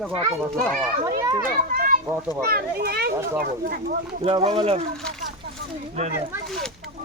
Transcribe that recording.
লো বাবা, লো। লে, লে।